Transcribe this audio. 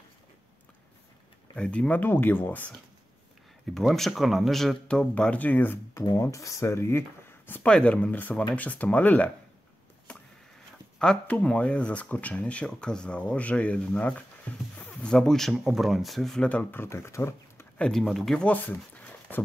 Eddie ma długie włosy. I byłem przekonany, że to bardziej jest błąd w serii Spider-Man rysowanej przez Toma Lyle. A tu moje zaskoczenie się okazało, że jednak w Zabójczym Obrońcy, w Lethal Protector, Eddie ma długie włosy. Co